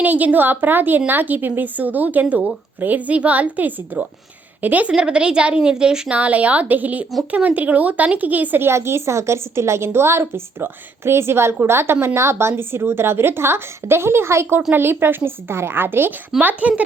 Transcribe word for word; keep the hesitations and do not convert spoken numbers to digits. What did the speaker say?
ಎಂದು ಅಪರಾಧಿಯನ್ನಾಗಿ ಬಿಂಬಿಸುವುದು ಎಂದು ಕೇಜ್ರಿವಾಲ್ ತಿಳಿಸಿದರು. ಇದೇ ಸಂದರ್ಭದಲ್ಲಿ ಜಾರಿ ನಿರ್ದೇಶನಾಲಯ ದೆಹಲಿ ಮುಖ್ಯಮಂತ್ರಿಗಳು ತನಿಖೆಗೆ ಸರಿಯಾಗಿ ಸಹಕರಿಸುತ್ತಿಲ್ಲ ಎಂದು ಆರೋಪಿಸಿದರು. ಕೇಜ್ರಿವಾಲ್ ಕೂಡ ತಮ್ಮನ್ನ ಬಂಧಿಸಿರುವುದರ ವಿರುದ್ಧ ದೆಹಲಿ ಹೈಕೋರ್ಟ್ನಲ್ಲಿ ಪ್ರಶ್ನಿಸಿದ್ದಾರೆ. ಆದರೆ ಮಧ್ಯಂತರ.